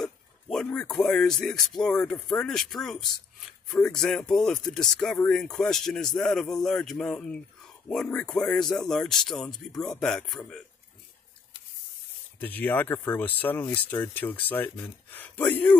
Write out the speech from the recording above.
One requires the explorer to furnish proofs. For example, if the discovery in question is that of a large mountain, one requires that large stones be brought back from it. The geographer was suddenly stirred to excitement. But you